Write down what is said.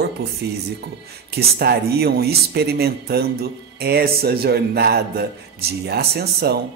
Corpo físico que estariam experimentando essa jornada de ascensão.